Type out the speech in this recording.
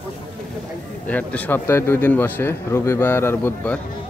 এই হাটটি সপ্তাহে 2 দিন বসে, রবিবার আর বুধবার।